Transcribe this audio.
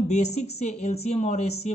Basic से LCM और HCF.